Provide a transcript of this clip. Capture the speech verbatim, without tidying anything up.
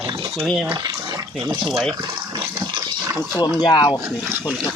ตัวนี้ใช่ไหม นี่มันสวย มันตัวมันยาวนี่คนก็